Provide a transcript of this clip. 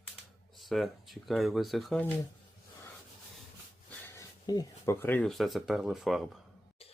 Все, чекаю висихання. І покрию все це перлифарб.